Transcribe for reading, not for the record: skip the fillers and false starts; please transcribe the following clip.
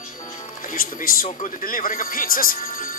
I used to be so good at delivering pizzas.